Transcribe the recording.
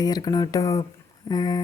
ഇറക്കണം കേട്ടോ.